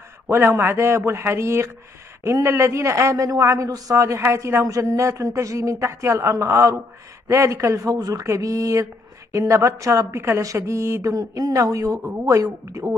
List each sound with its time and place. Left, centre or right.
0.3 s a man's voice: right